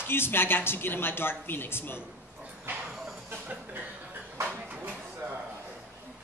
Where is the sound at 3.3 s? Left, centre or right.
Right.